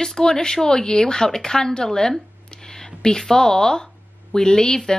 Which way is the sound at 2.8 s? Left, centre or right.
Left.